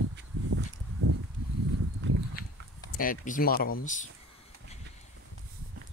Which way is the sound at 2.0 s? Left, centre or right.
Right.